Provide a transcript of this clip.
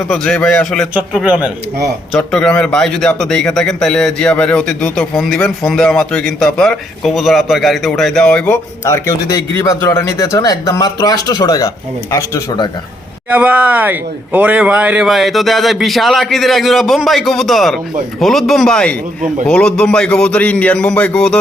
তো যে ভাই আসলে চট্টগ্রামের ভাই যদি আপনার দেখে থাকেন তাহলে জিয়া ভাইরে অতি দ্রুত ফোন দিবেন। ফোন দেওয়া মাত্রই কিন্তু আপনার কবুতর আপনার গাড়িতে উঠাই দেওয়া হইব। আর কেউ যদি এই গিরিবাজ জোড়াটা নিতে চান একদম মাত্র 800 টাকা, 800 টাকা। ভাই ওরে ভাই রে ভাই, এ তো দেওয়া যায় বিশাল আকৃতির এক জোড়া বোম্বাই কবুতর, হলুদ বোম্বাই, হলুদ বোম্বাই কবুতর, ইন্ডিয়ান বোম্বাই কবুতর।